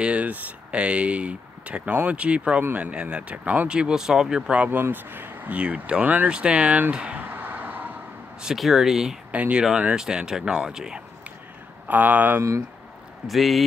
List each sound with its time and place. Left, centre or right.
0.0 s speech: right
4.6 s speech: right; by 7.2 s centre
7.2 s vehicle: right
8.5 s speech: centre
9.3 s speech: right
11.9 s speech: right
12.4 s speech: right
13.3 s speech: centre